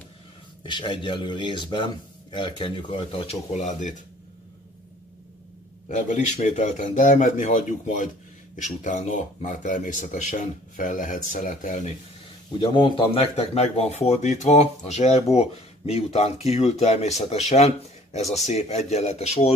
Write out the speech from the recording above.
És egyenlő részben elkenjük rajta a csokoládét. Ebből ismételten dermedni hagyjuk majd, és utána már természetesen fel lehet szeletelni. Ugye mondtam nektek, meg van fordítva a zserbó, miután kihűlt természetesen, ez a szép egyenletes oldal.